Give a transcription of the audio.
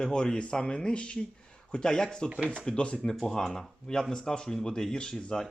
Категорії саме нижчий, хоча якість тут, в принципі, досить непогана. Я б не сказав, що він буде гірший за